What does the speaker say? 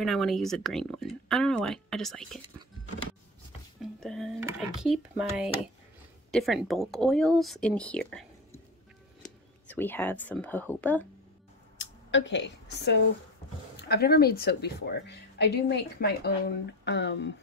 And I want to use a green one. I don't know why, I just like it. And then I keep my different bulk oils in here. So we have some jojoba. Okay, so I've never made soap before. I do make my own.